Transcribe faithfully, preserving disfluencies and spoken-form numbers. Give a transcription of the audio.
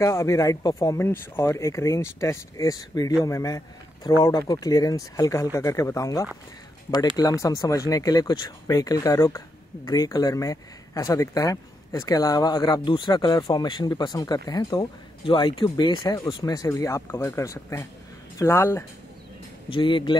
का अभी ride performance और एक रेंज टेस्ट इस वीडियो में मैं थ्रू आउट आपको क्लियरेंस हल्का हल्का करके बताऊंगा, बट एक लमसम समझने के लिए कुछ व्हीकल का रुख ग्रे कलर में ऐसा दिखता है। इसके अलावा अगर आप दूसरा कलर फॉर्मेशन भी पसंद करते हैं तो जो आई क्यूब बेस है उसमें से भी आप कवर कर सकते हैं। फिलहाल जो ये।